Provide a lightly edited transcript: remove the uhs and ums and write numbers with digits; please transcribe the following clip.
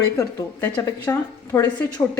करतो त्याच्यापेक्षा थोडेसे छोटे.